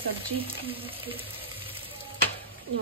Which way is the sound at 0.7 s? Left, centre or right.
Centre.